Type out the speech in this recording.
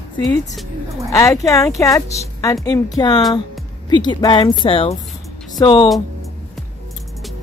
See it? I can't catch and him can pick it by himself. So.